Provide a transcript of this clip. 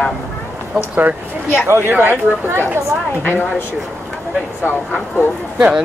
Oh, sorry. Yeah. Oh, you're fine. I grew up with guns. I know how to shoot them. So I'm cool. Yeah.